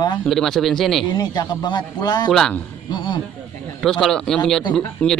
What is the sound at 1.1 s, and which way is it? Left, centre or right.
A man's voice, left.